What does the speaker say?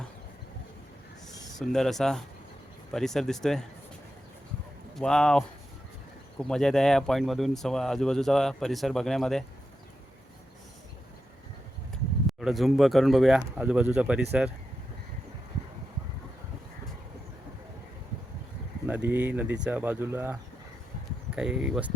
सुंदर असा परिसर दिसतोय. वाव, खूप मजा येत आहे या पॉईंटमधून आजूबाजूचा परिसर बघण्यामध्ये. थोडं झुंब करून बघूया आजूबाजूचा परिसर. नदीच्या बाजूला काही वस्तू.